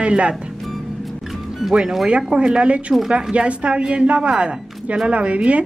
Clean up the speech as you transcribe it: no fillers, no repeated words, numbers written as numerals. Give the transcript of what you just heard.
De lata. Bueno, voy a coger la lechuga, ya está bien lavada, ya la lavé bien.